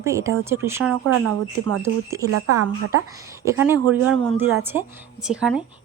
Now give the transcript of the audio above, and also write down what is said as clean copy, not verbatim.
এটা হচ্ছে কৃষ্ণনগর আর নবদ্বীপ মধ্যবর্তী এলাকা আমঘাটা। এখানে হরিহর মন্দির আছে, যেখানে।